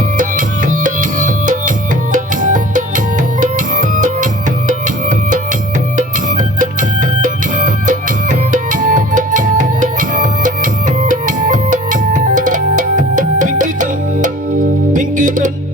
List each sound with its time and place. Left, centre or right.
0.2 s music: right
6.0 s music: right